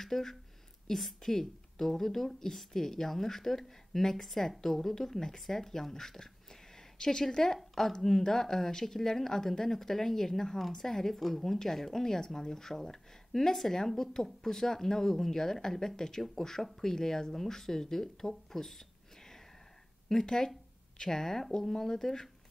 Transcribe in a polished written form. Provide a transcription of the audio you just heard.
İsti doğrudur, isti yanlışdır. Məqsəd doğrudur, məqsəd yanlışdır. Şəkillərin adında nöqtələrin yerinə hansı hərf uyğun gəlir? Onu yazmalıyıq uşaqlar. Məsələn, bu toppuza nə uyğun gəlir? Əlbəttə ki, qoşa p ilə yazılmış sözdür, toppuz. Mütəkkə olmalıdır.